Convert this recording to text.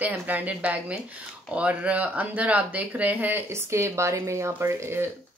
हैं branded bag में। और अंदर आप देख रहे हैं इसके बारे में यहाँ पर।